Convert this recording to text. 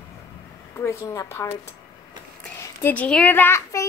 Breaking apart. Did you hear that,